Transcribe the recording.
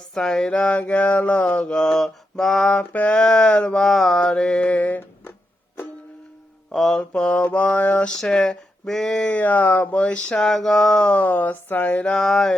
সাইরা গেল গো বাপের বাড়ি। অল্প বয়সে বিয়া বৈশাখ সাইরা।